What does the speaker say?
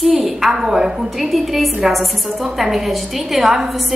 Se agora, com 33 graus, a sensação térmica é de 39, você